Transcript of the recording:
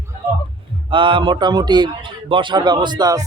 মোটামুটি বসার ব্যবস্থা আছে।